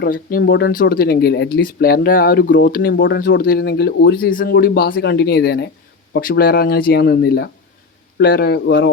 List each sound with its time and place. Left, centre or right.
0.0 s a man's voice: left